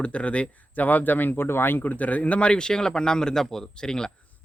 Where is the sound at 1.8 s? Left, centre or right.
Left; by 4.1 s centre.